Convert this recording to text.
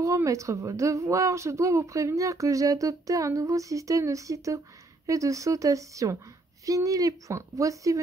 Remettre vos devoirs, je dois vous prévenir que j'ai adopté un nouveau système de cito et de sautation. Fini les points. Voici.